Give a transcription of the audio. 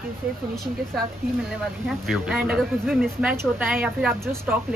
से फिनिशिंग के साथ ही मिलने वाली है। एंड अगर कुछ भी मिसमैच होता है या फिर आप जो स्टॉक।